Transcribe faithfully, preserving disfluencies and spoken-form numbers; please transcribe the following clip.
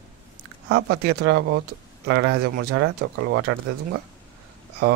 हाँ, पत्तियाँ थोड़ा बहुत लग रहा है जब मुरझा रहा है तो कल वाटर दे दूँगा। और।